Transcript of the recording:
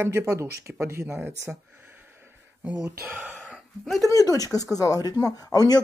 Там, где подушки подгинается. Вот. Ну, это мне дочка сказала, говорит, ма, а у нее,